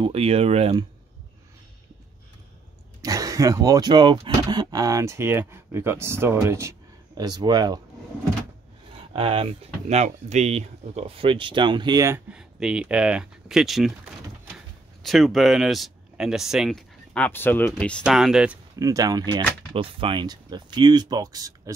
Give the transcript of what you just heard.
Your wardrobe, and here we've got storage as well. Now we've got a fridge down here, the kitchen, two burners and a sink, absolutely standard. And down here we'll find the fuse box as